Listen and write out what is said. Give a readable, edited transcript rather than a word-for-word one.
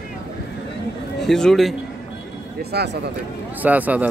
ही जोडी? ते सहा सात आहेत. सहा सहा.